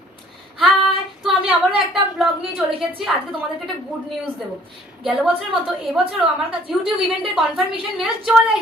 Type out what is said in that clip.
High, তো আমি আবারও একটা ব্লগ নিয়ে চলে এসেছি। আজকে তোমাদেরকে একটা গুড নিউজ দেবো। গেল বছরের মতো এবছরও আমার কাছে ইউটিউব ইভেন্টের কনফার্মেশন মেল চলে।